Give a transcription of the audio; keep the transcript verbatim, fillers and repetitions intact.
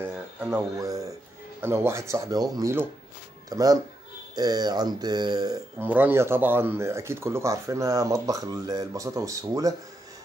أنا و أنا وواحد صاحبي اهو ميلو، تمام. آه، عند آه، ام رانيا، طبعا أكيد كلكم عارفينها، مطبخ البساطة والسهوله.